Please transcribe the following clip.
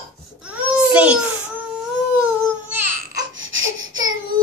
Safe.